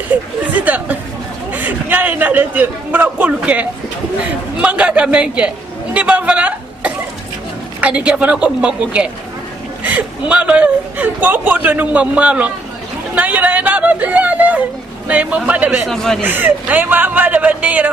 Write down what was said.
Sisan n y'a ye n'ale tɛ n bɔra k'olu kɛ, n man kan ka mɛn kɛ n di ban fana a di kɛ fana ko n ma ko kɛ n m'a lɔn ko ko doni ma n m'a lɔn na yɛrɛ ye n'a dɔn tɛ y'ale na ye ma dɛmɛ. Sabari. Na ye ma dɛmɛ den yɛrɛ.